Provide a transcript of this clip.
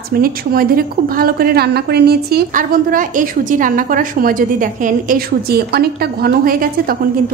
Minute সময় ধরে খুব ভালো করে রান্না করে নিয়েছি। আর বন্ধুরা, এই সুজি রান্না করার সময় যদি দেখেন এই সুজি অনেকটা ঘন হয়ে গেছে, তখন কিন্তু